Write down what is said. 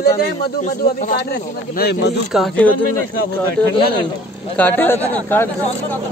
मधु मधु अभी काट रहे हैं। नहीं, मधु काटेगा तो नहीं, काटेगा तो नहीं, काटेगा तो नहीं, काट।